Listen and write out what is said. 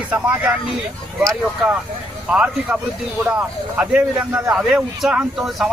సమాజాన్ని వారి యొక్క ఆర్థిక అభివృద్ధిని కూడా అదే విధంగా అదే ఉత్సాహంతో.